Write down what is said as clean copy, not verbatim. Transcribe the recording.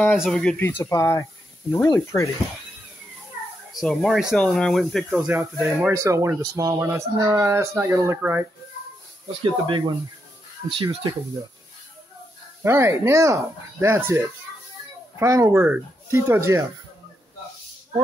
Size of a good pizza pie and really pretty. So Maricel and I went and picked those out today. Maricel wanted the small one. I said, no, that's not going to look right. Let's get the big one. And she was tickled to death. All right, now that's it. Final word, Tito Jeff.